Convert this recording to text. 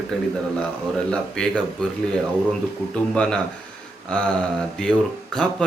ಇಟ್ಕೊಂಡಿದ್ದಾರಲ್ಲ, ಅವರೆಲ್ಲ ಬೇಗ ಬರಲಿ, ಅವರೊಂದು ಕುಟುಂಬನ ದೇವರು ಕಾಪಾಡಲಿ.